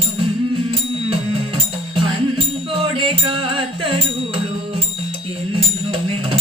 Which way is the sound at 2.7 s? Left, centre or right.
Right.